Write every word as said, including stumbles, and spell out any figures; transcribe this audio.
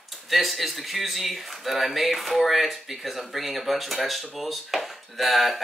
This is the koozie that I made for it because I'm bringing a bunch of vegetables that